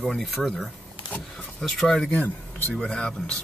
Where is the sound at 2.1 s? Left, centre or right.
Left.